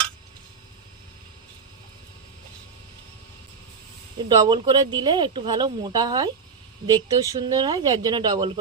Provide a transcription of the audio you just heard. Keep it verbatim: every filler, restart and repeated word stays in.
Double করে দিলে একটু ভালো মোটা হয়, দেখতেও সুন্দর হয়, যার জন্য ডবল।